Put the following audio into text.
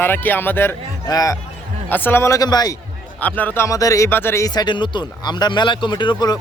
তারা কি আমাদের আসসালামু আলাইকুম ভাই, আপনারা তো আমাদের এই বাজারে এই সাইডে নতুন, আমরা মেলা কমিটির উপর।